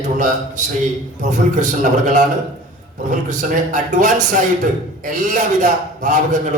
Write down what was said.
ശ്രീ പ്രഫുൽ കൃഷ്ണൻ അവർകളാണ്. പ്രഫുൽ കൃഷ്ണന് advance ആയിട്ട് എല്ലാവിധ ഭാവുകങ്ങളും.